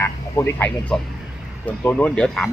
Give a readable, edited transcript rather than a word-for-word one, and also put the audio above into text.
พวกนี้ขายเงินสด ส่วนตัวนู้นเดี๋ยวถาม